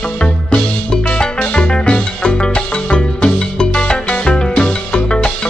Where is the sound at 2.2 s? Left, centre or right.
Left.